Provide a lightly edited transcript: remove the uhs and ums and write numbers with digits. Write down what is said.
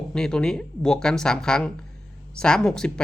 นี่ตัวนี้บวกกัน 3 ครั้ง 3 6